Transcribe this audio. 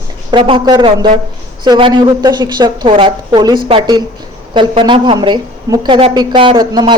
प्रभाकर रौंदळ, सेवानिवृत्त शिक्षक थोरात, पोलीस पाटील कल्पना भामरे, मुख्याध्यापिका रत्नमाला.